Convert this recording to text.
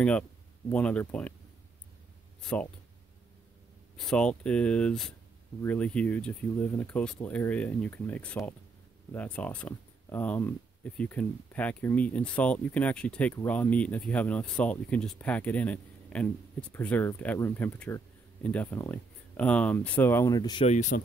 Bring up one other point. Salt. Salt is really huge. If you live in a coastal area and you can make salt, that's awesome. If you can pack your meat in salt, you can actually take raw meat, and if you have enough salt, you can just pack it in it, and it's preserved at room temperature indefinitely. So I wanted to show you something.